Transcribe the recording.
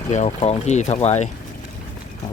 เดี๋ยวของที่ถวาย